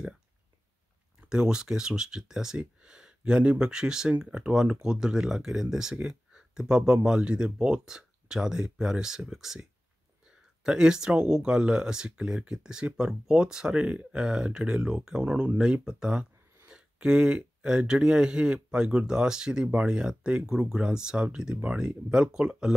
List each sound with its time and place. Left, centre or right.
1.3 s speech: centre